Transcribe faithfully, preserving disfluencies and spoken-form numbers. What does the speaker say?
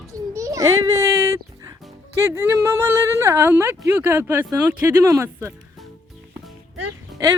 Evet. Kedinin mamalarını almak yok Alparslan. O kedi maması. Evet.